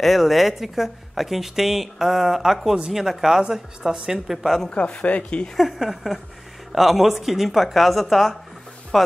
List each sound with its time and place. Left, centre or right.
0.0 s a woman's voice: centre
4.6 s speech: left
5.6 s a woman's voice: centre